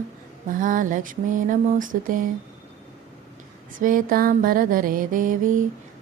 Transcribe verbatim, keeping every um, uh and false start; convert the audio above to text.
మహాలక్ష్మీ నమోస్తుతే. శ్వేతాంబరధరే దేవి.